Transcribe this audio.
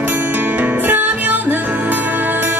W ramionach.